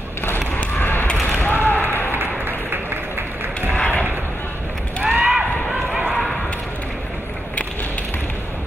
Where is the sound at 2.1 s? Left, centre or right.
Right.